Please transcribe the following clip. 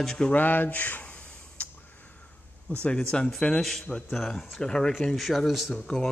Garage. Looks like it's unfinished, but it's got hurricane shutters to go